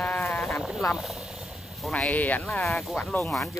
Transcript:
Hàm 95. Con này thì ảnh của ảnh luôn mà ảnh.